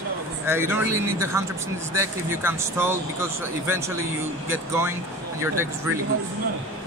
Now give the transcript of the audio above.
You don't really need the hand traps in this deck if you can stall, because eventually you get going and your deck is really good.